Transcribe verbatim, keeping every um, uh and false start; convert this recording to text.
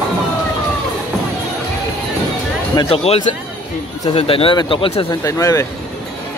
Me tocó el sesenta y nueve, me tocó el sesenta y nueve.